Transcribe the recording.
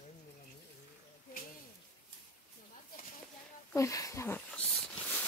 Bueno, ya vamos.